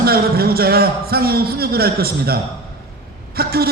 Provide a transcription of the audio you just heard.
마지막으로 배우자와 상의 후 훈육을 할 것입니다. 학교도.